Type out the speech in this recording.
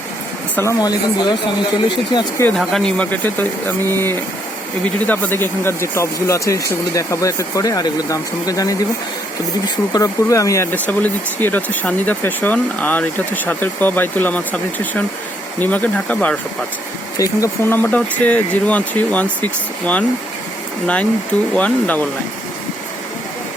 আসসালামু আলাইকুম ভিউয়ার্স, আমি চলে এসেছি আজকে ঢাকা নিউ মার্কেটে। তো আমি এই ভিডিওটিতে আপনাদেরকে এখানকার যে টপসগুলো আছে সেগুলো দেখাবো এক এক করে, আর এগুলোর দাম সম্পর্কে জানিয়ে দিব। তো ভিডিওটি শুরু করার পূর্বে আমি অ্যাড্রেসটা বলে দিচ্ছি। এটা হচ্ছে সানজিদা ফ্যাশন, আর এটা হচ্ছে 7-ক বাইতুল আমান sub station, new market, Dhaka 1205। তো এখানকার ফোন নাম্বারটা হচ্ছে 01316192199।